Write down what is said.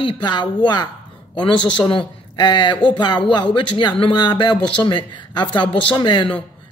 Paawo a ɔno nso so no, wopɛ awo a, wobɛtumi anom ara bɛyɛ bosome. After bosome no.